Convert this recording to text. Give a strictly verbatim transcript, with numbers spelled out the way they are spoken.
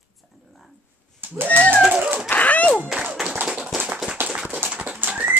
That's the end of that. Ow!